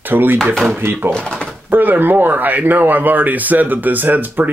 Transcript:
Totally different people. Furthermore, I know I've already said that this head's pretty